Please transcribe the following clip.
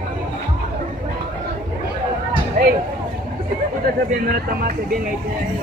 Hey, puta, esa bien, no la tomaste bien ahí.